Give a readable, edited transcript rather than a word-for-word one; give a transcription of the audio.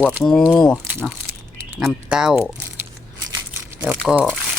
วบงูเนาะ น้ำเต้า แล้วก็